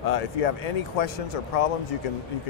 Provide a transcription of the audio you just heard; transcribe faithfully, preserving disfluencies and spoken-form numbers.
Uh, if you have any questions or problems, you can, you can